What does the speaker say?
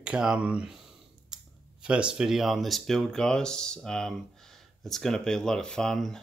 First video on this build, guys. It's going to be a lot of fun.